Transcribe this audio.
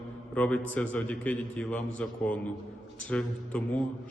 робить це завдяки ділам закону, чи тому,